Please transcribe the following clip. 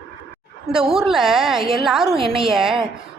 இந்த ஊரில் எல்லாரும் என்னைய.